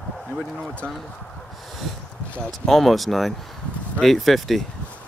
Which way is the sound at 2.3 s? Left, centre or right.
Centre.